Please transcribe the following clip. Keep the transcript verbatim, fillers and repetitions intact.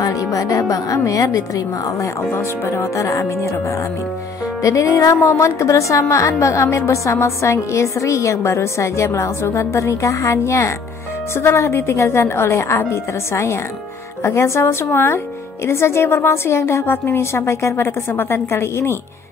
Ibadah Bang Amir diterima oleh Allah Subhanahu wa taala. Amin ya rabbal alamin. Dan inilah momen kebersamaan Bang Amir bersama sang istri yang baru saja melangsungkan pernikahannya setelah ditinggalkan oleh abi tersayang. Oke sahabat semua, ini saja informasi yang dapat Mimin sampaikan pada kesempatan kali ini.